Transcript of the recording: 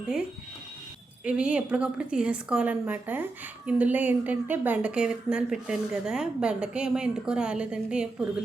ఇవి ఎప్పటికప్పుడు తీసేసుకోవాలన్నమాట. ఇందులో ఏంటంటే బెండకాయ విత్తనాలు పెట్టాను కదా, బెండకాయ ఏమో ఎందుకో రాలేదండి, పురుగులు.